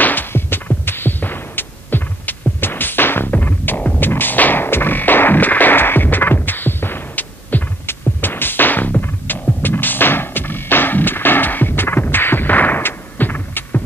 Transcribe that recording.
(no speech)